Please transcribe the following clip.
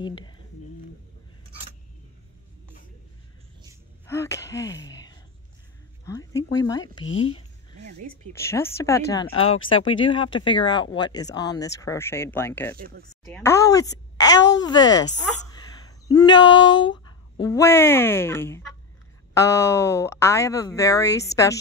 Okay. I think we might be Man, these people just about done. Oh, except we do have to figure out what is on this crocheted blanket. It looks damn. Oh, it's Elvis. No way. Oh, I have a very special